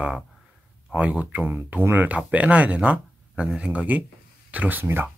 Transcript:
아, 이거 좀 돈을 다 빼놔야 되나? 라는 생각이 들었습니다.